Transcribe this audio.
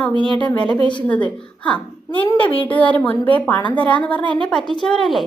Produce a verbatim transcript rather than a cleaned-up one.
വിനയേട്ടൻ വില പേശുന്നത്? ഹാ, നിന്റെ വീട്ടുകാർ മുൻപേ പണം തരാന്ന് പറഞ്ഞ എന്നെ പറ്റിച്ചവരല്ലേ?